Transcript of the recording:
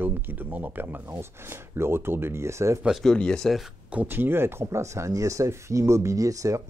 Jaunes qui demandent en permanence le retour de l'ISF, parce que l'ISF continue à être en place. C'est un ISF immobilier, certes,